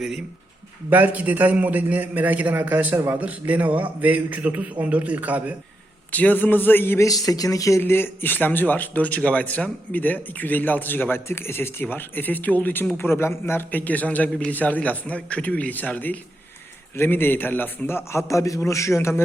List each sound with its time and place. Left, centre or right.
0.9 s a man's voice: right
6.1 s speech: left
7.0 s speech: left
7.8 s a man's voice: left